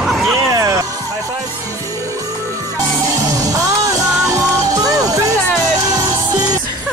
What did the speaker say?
Yeah! High five. All I want for Christmas.